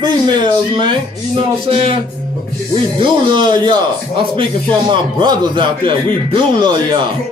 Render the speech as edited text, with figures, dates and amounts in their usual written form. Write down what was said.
Females, man. You know what I'm saying? We do love y'all. I'm speaking for my brothers out there. We do love y'all.